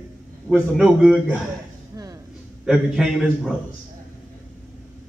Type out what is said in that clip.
With some no good guys that became his brothers.